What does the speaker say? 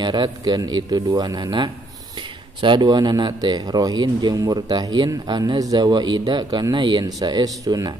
Nyaratkeun itu duanana saduanana teh rohin jeung murtahin ana zawaida kana yen saestuna.